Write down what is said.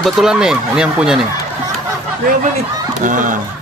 Kebetulan nih, ini yang punya nih. Ini apa nih? Nah.